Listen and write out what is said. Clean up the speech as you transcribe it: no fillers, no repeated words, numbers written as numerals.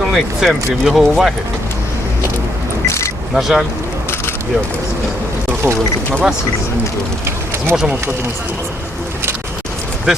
Основних центрів його уваги, на жаль, є Одеса. Розраховую тут на вас, зможемо продемонструвати. Де